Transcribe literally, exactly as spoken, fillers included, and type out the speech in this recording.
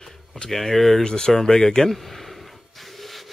Once again, here's the Cerwin Vega again.